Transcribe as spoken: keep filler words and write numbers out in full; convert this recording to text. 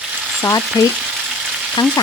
ซอสพริก ทั้ง